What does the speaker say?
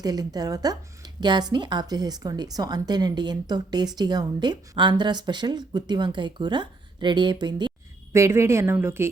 తేలిన తర్వాత గ్యాస్ని ఆఫ్ చేసేసుకోండి. సో అంతేనండి, ఎంతో టేస్టీగా ఉండే ఆంధ్ర స్పెషల్ గుత్తి వంకాయ కూర రెడీ అయిపోయింది. వేడివేడి అన్నంలోకి.